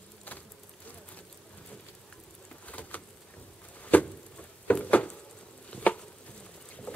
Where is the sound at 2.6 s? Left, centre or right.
Left.